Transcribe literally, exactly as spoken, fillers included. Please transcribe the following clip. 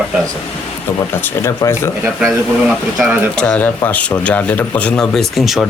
আছে। দোপাট্টা আছে। এটার প্রাইস? এটা প্রাইস পড়বে মাত্র চার হাজার। চার হাজার পাঁচশো। যার যেটা পছন্দ হবে স্ক্রিনশট।